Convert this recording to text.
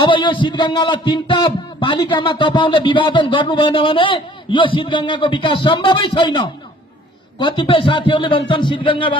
अब यो सिद्धगंगालाई तीनटा पालिकामा तपाईले विभाजन गर्नु भएन भने यो सिद्धगंगाको विकास सम्भवै छैन। कतिपय साथीहरूले भन्छन् सिद्धगंगा।